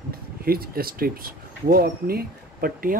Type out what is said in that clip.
His strips, वो अपनी पट्टियाँ।